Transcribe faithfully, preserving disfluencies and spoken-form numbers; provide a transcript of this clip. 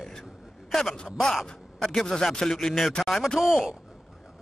Heavens above! That gives us absolutely no time at all.